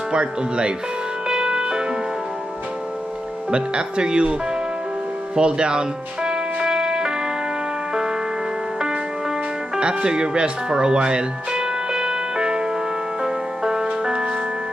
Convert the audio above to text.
Part of life. But after you fall down, after you rest for a while,